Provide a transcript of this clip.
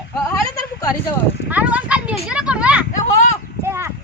હાલે તાર હું કરી જાઉં હવે. હારું અંકલ, બેસજો ને પણ. એ હો. એ હા.